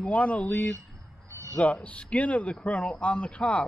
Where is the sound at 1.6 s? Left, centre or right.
Left.